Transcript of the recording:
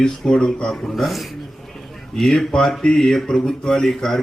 తీసుకోవడం కాకుండా ఏ పార్టీ ఏ ప్రభుత్వాలు ఈ.